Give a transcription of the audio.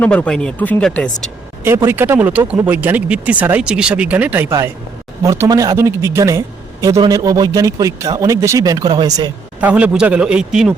নম্বর উপায় নিয়ে, two finger test. এই পরীক্ষাটা মূলত কোনো বৈজ্ঞানিক ভিত্তি ছাড়াই চিকিৎসা বিজ্ঞানে টাই পায়। বর্তমানে আধুনিক বিজ্ঞানে এ ধরনের অবৈজ্ঞানিক পরীক্ষা অনেক দেশেই ব্যান্ড করা হয়েছে। তাহলে বোঝা গেল এই তিন।